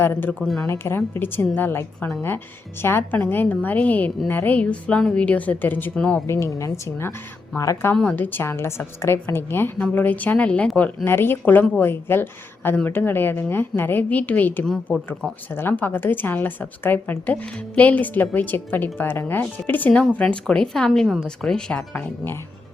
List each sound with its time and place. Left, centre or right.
0.0 s a woman's voice: left
0.4 s speech: centre
0.7 s a woman's voice: left
5.9 s a woman's voice: centre
6.2 s a woman's voice: left
8.1 s a woman's voice: left
14.9 s speech: centre
15.5 s a woman's voice: left
20.1 s a woman's voice: centre